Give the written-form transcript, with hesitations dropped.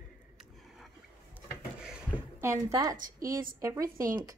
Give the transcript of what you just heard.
And that is everything.